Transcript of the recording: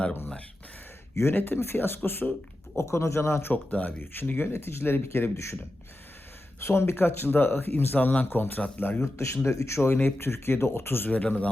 Bunlar. Yönetim fiyaskosu Okan Hoca'dan çok daha büyük. Şimdi yöneticileri bir kere bir düşünün. Son birkaç yılda imzalanan kontratlar, yurt dışında 3 oynayıp Türkiye'de 30 verilen